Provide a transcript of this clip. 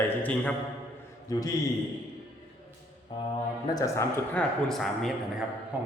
จริงๆครับ อยู่ที่ น่าจะ 3.5 คูณ 3 เมตรนะครับห้อง